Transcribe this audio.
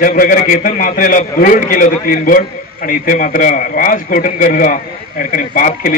ज्या प्रकारे केतन म्हात्रेला बोल्ड केलं होतं, क्लीन बोल्ड, आणि इथे मात्र राज गोटनकर या ठिकाणी बाद केले.